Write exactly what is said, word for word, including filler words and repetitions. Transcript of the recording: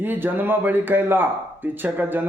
ಈ ಜನ್ಮ ಬಳಿಕ ಇಲ್ಲ, पीछे का जन्म.